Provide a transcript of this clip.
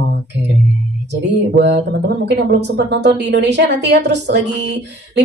Oke. Jadi buat teman-teman mungkin yang belum sempat nonton di Indonesia nanti ya, terus lagi.